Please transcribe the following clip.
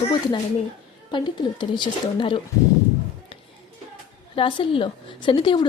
ఇవ్వబోతున్నారని పండితులు తెలియజేస్తున్నారు. రాశుల్లో శనిదేవుడు.